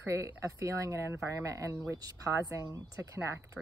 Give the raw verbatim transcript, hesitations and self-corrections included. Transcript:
Create a feeling and an environment in which pausing to connect or